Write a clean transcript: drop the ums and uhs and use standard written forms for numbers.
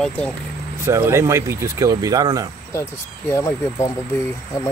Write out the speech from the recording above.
I think. So they might be just killer bees. I don't know. That's just, yeah, it might be a bumblebee. That might.